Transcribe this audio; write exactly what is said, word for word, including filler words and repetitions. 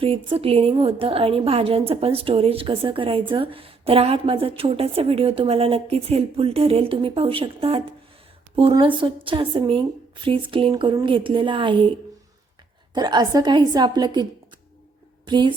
फ्रीजचं क्लिनिंग होतं आणि भाज्यांचं पण स्टोरेज कसं करायचं. तर हा माझा छोटासा व्हिडिओ तुम्हाला नक्कीच हेल्पफुल ठरेल. तुम्ही पाहू शकतात, पूर्ण स्वच्छ असं मी फ्रीज क्लीन करून घेतलेलं आहे. तर असं काहीसं आपलं की फ्रीज.